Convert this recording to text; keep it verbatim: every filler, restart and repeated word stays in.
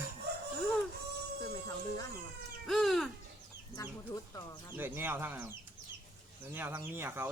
คือไม่เท่าเรือเหรอ อืม ดังพุทุต่อครับ เลยแนวทั้งนั้นเลยแนวทั้งเมียเขา